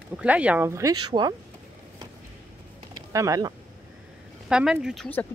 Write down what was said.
Donc là, il y a un vrai choix. Pas mal. Pas mal du tout. Ça coûte